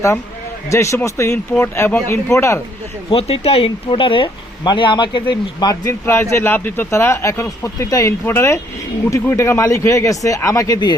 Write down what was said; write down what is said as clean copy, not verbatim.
যে সমস্ত ইম্পোর্ট এবং ইম্পোর্টার, প্রতিটা ইম্পোর্টারে মানে আমাকে যে মার্জিন প্রাইজে লাভ দিত, তারা এখন প্রতিটা ইম্পোর্টারে কোটি কোটি টাকা মালিক হয়ে গেছে আমাকে দিয়ে।